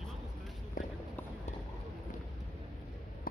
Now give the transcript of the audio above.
Не могу сказать, что уходил, но не уверен.